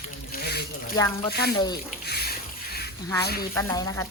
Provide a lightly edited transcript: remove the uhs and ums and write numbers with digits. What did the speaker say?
ยังบ่ท่านได้ หายดีปานใดนะคะ